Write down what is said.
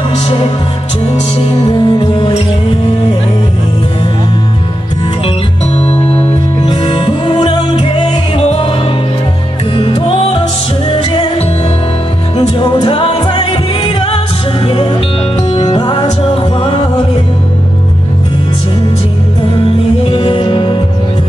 些真心的诺言。能不能给我更多的时间，就躺在你的身边，把这画面你静静的念。